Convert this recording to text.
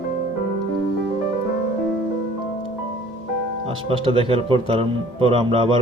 আশপাশটা দেখার পর তারপর আমরা আবার